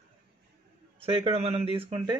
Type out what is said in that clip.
So ఇక్కడ మనం తీసుకుంటే.